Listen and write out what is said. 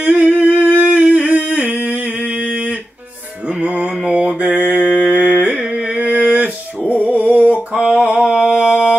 済むのでしょうか。